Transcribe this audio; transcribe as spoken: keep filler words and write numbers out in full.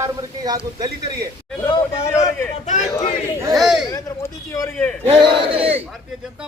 ಕಾರ್ಮಿಕರಿಗೆ ಹಾಗೂ ದಲಿತರಿಗೆ. ನರೇಂದ್ರ ಮೋದಿಜಿ ಅವರಿಗೆ, ನರೇಂದ್ರ ಮೋದಿಜಿ ಅವರಿಗೆ, ಭಾರತೀಯ ಜನತಾ.